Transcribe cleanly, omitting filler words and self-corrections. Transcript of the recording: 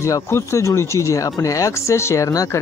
या खुद से जुड़ी चीजें अपने एक्स से शेयर ना करें।